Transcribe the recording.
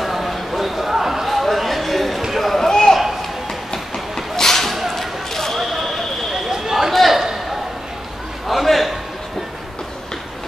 Ahmet! Ahmet!